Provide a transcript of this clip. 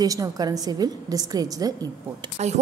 Of currency will discourage the import. I hope.